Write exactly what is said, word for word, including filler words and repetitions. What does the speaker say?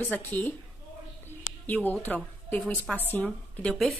Aqui. E o outro, ó, teve um espacinho que deu perfeito.